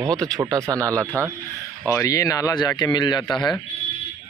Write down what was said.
बहुत छोटा सा नाला था और ये नाला जाके मिल जाता है।